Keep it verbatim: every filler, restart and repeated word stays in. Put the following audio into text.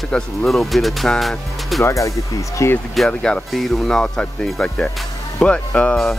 Took us a little bit of time. You know, I gotta get these kids together, gotta feed them and all type of things like that. But uh,